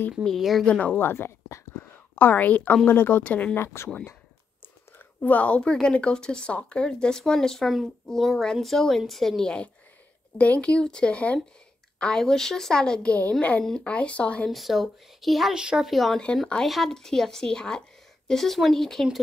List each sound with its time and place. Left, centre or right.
0.2 s speech: centre
0.7 s a woman's voice: centre
1.0 s a sound: left
3.0 s speech: left
3.5 s speech: left
4.9 s a woman's voice: centre
14.5 s speech: centre